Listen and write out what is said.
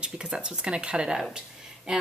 because that's what's going to cut it out.